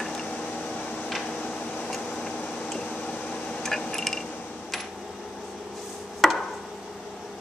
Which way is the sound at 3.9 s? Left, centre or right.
Centre.